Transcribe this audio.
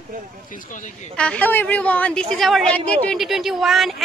Hello everyone, this is our Rag Day 2021.